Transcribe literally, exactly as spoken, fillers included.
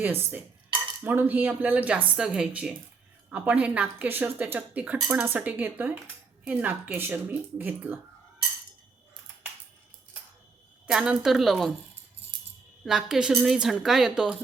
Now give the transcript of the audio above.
असते, म्हणून ही आपल्याला जास्त घ्यायची आहे. आपण हे नागकेशर त्याच्यात तिखटपणासाठी घेतो आहे. हे नागकेशर मी घेतलं. त्यानंतर लवंग. नागकेशरनी झणका येतो.